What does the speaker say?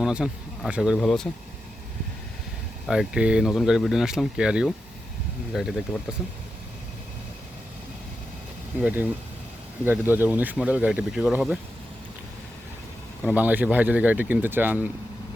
কেমন আছেন? আশা করি ভালো আছেন। আর একটি নতুন গাড়ি ভিডিও নিয়ে আসলাম, কেআরইউ গাড়িটি দেখতে পারতেছেন। গাড়িটি 2019 মডেল, গাড়িটি বিক্রি করা হবে। কোনো বাংলাদেশি ভাই যদি গাড়িটি কিনতে চান,